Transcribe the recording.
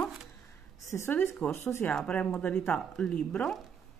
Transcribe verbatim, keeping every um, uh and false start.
Stesso discorso, si apre in modalità libro.